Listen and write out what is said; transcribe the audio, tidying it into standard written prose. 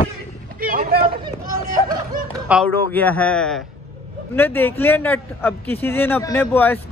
Out हो गया है। हमने देख लिया नेट, अब किसी दिन अपने बॉयज।